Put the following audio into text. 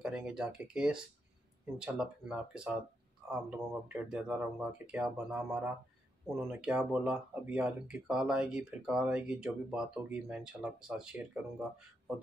करेंगे जाके केस इंशाल्लाह। फिर मैं आपके साथ आप लोगों को अपडेट देता रहूँगा कि क्या बना हमारा, उन्होंने क्या बोला। अभी आज उनकी कॉल आएगी, फिर कॉल आएगी, जो भी बात होगी मैं इंशाल्लाह आपके साथ शेयर करूँगा। और।